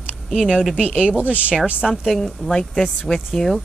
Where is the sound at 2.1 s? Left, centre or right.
Centre.